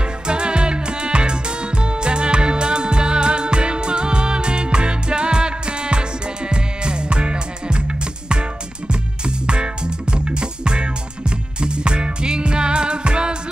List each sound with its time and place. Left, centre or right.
0.3 s music: right